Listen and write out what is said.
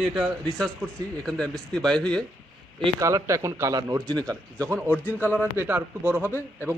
এটা রিসার্চ করছি এখান থেকে এমবেসি থেকে বাইর হয়ে এই কালারটা এখন কালার না, অরিজিনাল কালার। যখন অরিজিনাল কালার আসবে এটা আর একটু বড় হবে এবং।